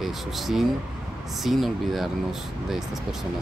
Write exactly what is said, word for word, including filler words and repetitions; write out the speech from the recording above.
Eso, sin, sin olvidarnos de estas personas.